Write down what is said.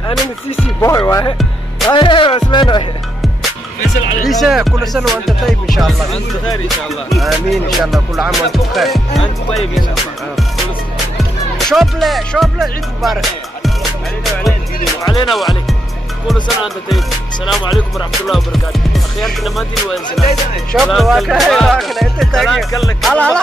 Anina CC boy waaye. Haye, waa isleenahay. عيسى، كل سنة وأنت طيب إن شاء الله. أنت بخير إن شاء الله. آمين إن شاء الله، كل عام وأنت بخير. أنت طيب إن شاء الله. شوبلة شوبلة، عيد مبارك. علينا وعليك، كل سنة أنت طيب. السلام عليكم ورحمة الله وبركاته. أخيارك لما أنت وين. شوبلة waa ka انت taagan. هلا هلا.